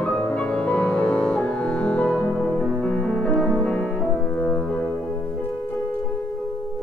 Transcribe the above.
(no speech)